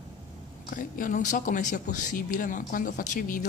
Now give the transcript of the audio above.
Ok, io non so come sia possibile, ma quando faccio i video